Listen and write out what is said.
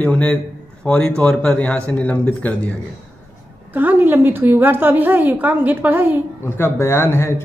उन्हें फौरी तौर पर यहाँ से निलंबित कर दिया गया। कहाँ निलंबित हुई? गार्ड तो अभी है ही, काम गेट पर है ही। उनका बयान है।